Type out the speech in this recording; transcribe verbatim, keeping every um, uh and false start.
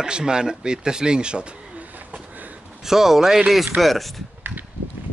Marksman with the slingshot. So, ladies first.